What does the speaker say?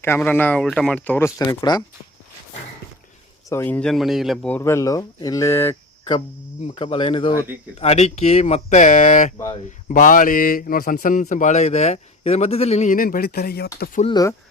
ಕ್ಯಾಮ್ರಾನ ಉಲ್ಟಾ ಮಾಡಿ ತೋರಿಸ್ತೇನೆ ಕೂಡ. ಸೊ ಇಂಜನ್ ಮನಿ, ಇಲ್ಲಿ ಬೋರ್ವೆಲ್ಲು, ಇಲ್ಲಿ ಕಬ್ಬಲ್ಲ ಏನಿದು ಅಡಿಕೆ ಮತ್ತೆ ಬಾಳಿ ನೋಡಿ, ಸಣ್ಣ ಸಣ್ಣ ಸಣ್ಣ ಬಾಳೆ ಇದೆ. ಇದ್ರ ಮಧ್ಯದಲ್ಲಿ ಇನ್ನು ಏನೇನು ಬೆಳೀತಾರೆ ಇವತ್ತು ಫುಲ್.